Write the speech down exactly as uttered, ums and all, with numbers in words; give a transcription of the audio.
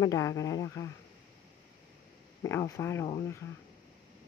มดาก็ได้นะคะ ไม่เอาฟ้าร้องนะคะ